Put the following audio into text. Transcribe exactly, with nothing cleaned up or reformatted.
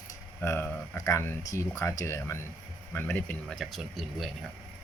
เอ่ออาการที่ลูกค้าเจอมันมันไม่ได้เป็นมาจากส่วนอื่นด้วยนะครับ